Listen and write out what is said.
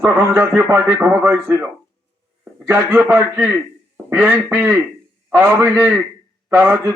তখন জাতীয় পার্টি ক্ষমতায় ছিল। জাতীয় পার্টি, বিএনপি, আওয়ামী লীগ, তারা যদি